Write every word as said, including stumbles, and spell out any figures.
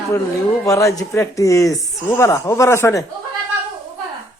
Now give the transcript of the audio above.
पडली. उभा राहायची प्रॅक्टिस. उभा राहा, उभा राहा सोन्या. उभा राहा बाबू, उभा राहा.